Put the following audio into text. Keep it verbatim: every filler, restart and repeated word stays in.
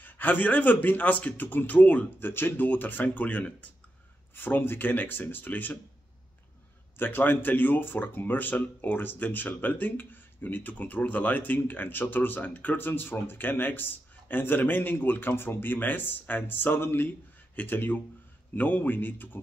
Have you ever been asked to control the chilled water fan coil unit from the K N X installation? The client tell you for a commercial or residential building, you need to control the lighting and shutters and curtains from the K N X, and the remaining will come from B M S, and suddenly he tell you, no, we need to control.